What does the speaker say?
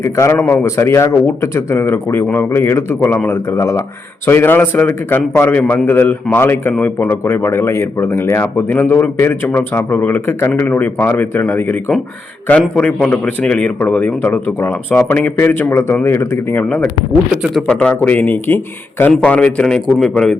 காரணம் அவங்க சரியாக ஊட்டச்சத்து நிறக்கூடிய உணவுகளை எடுத்துக்கொள்ளாமல் இருக்கிறதால தான். ஸோ இதனால் சிலருக்கு கண் பார்வை மங்குதல், மாலை கண் நோய் போன்ற குறைபாடுகள்லாம் ஏற்படுதுங்க இல்லையா? அப்போ தினந்தோறும் பேரிச்சம்பழம் சாப்பிடுபவர்களுக்கு கண்களினுடைய பார்வை திறன் அதிகரிக்கும், கண் புரை போன்ற பிரச்சனைகள் ஏற்படுவதையும் தடுத்துக் கொள்ளலாம். ஸோ அப்போ நீங்கள் பேரிச்சம்பழத்தை வந்து எடுத்துக்கிட்டீங்க அப்படின்னா அந்த ஊட்டச்சத்து பற்றாக்குறையை நீக்கி கண் பார்வை திறனை கூர்மை பெற.